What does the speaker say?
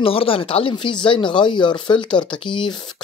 النهارده هنتعلم فيه إزاي نغير فلتر تكييف.